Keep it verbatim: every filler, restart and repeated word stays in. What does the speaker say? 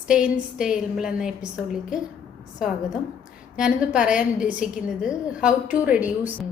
Stay in stable എന്ന എപ്പിസോഡിലേക്ക് സ്വാഗതം. ഞാനിന്ന് പറയാൻ ഉദ്ദേശിക്കുന്നത് how to reduce.